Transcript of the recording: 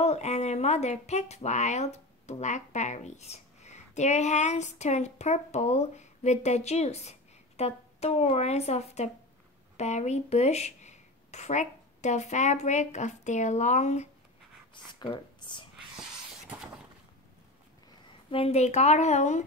And her mother picked wild blackberries. Their hands turned purple with the juice. The thorns of the berry bush pricked the fabric of their long skirts. When they got home,